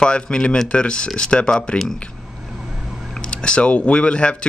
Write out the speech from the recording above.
5 millimeters step up ring. So we will have to